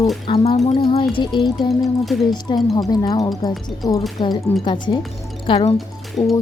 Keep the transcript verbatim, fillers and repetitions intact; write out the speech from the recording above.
তো আমার মনে হয় যে এই টাইমের মতো বেস্ট টাইম হবে না ওর কাছে ওর কাছে, কারণ ও।